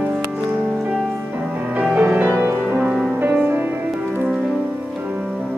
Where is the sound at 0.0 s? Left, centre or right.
Right.